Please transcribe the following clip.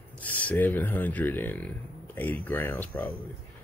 780 grams probably.